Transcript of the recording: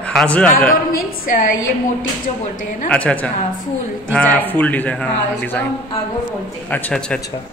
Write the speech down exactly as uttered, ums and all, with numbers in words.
हाजो Agar. Agar means ये motive जो बोलते हैं ना। अच्छा अच्छा। हाँ, फूल। हाँ, फूल डिजाइन, हाँ, डिजाइन। आगर बोलते हैं। अच्छा अच्छा अच्छा।